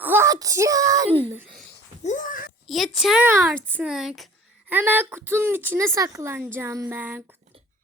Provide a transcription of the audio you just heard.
Kaçın. Yeter artık. Hemen kutunun içine saklanacağım ben.